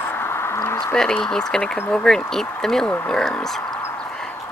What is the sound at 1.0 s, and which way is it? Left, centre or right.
Speech, centre.